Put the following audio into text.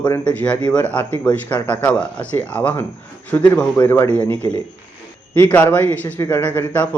तोपर्यंत जिहादीवर आर्थिक बहिष्कार टाकावा, असे आवाहन सुधीर भाऊ बैरवाडे यांनी केले. ही कारवाई यशस्वी करण्याकरिता.